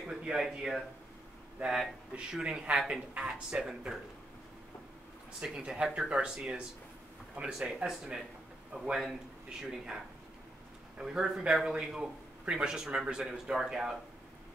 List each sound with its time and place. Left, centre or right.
0.1 s a man's voice: centre
5.4 s a man's voice: centre